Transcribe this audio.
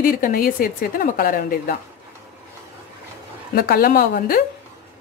மீதி இருக்க நெய்யை சேர்த்து சேர்த்து நம்ம கலர வேண்டியது தான். இந்த கடல மாவு வந்து